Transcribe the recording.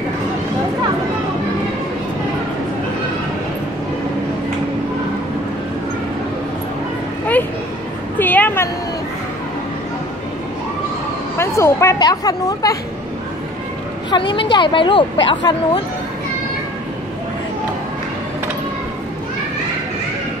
เฮ้ย ทีอะมันสูงไปไปเอาคันนู้นไป คันนี้มันใหญ่ไปลูกไปเอาคันนู้น